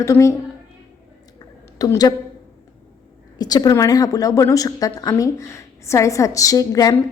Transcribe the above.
तुम्ही तुमच्या इच्छेप्रमाणे हा पुलाव बनवू शकतात. आम्ही 750 ग्रॅम.